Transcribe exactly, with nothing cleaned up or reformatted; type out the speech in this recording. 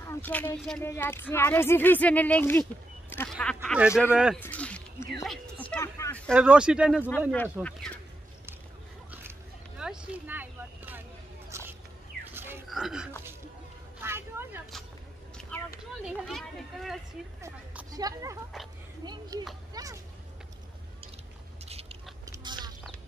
চলে চলে যাচ্ছি, আর এসে পিছনে লেগবি। এটা রে, এই রশি টাইনে ঝুলাই নিয়ে আসো। রশি নাই বর্তমানে। আমার চুল দেখে।